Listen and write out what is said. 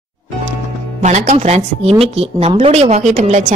வணக்கம் ஃப்ரெண்ட்ஸ், இன்னைக்கு நம்மளுடைய வாகை தமிழா.